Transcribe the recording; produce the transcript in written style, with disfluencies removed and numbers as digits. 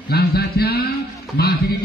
Langsung saja masih.